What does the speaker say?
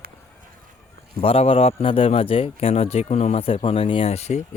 বরাবর আপনাদের মাঝে কেন যে কোনো মাছের পোনা নিয়ে আসি।